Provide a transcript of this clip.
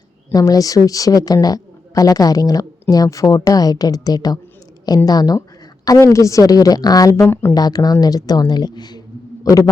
നമ്മൾ സൂക്ഷിച്ച് വെക്കേണ്ട പല കാര്യങ്ങളും ഞാൻ ഫോട്ടോ ആയിട്ട് എടുത്തേട്ടോ. എന്താണെന്നോ അതെനിക്കൊരു ചെറിയൊരു ആൽബം ഉണ്ടാക്കണമെന്നൊരു തോന്നൽ.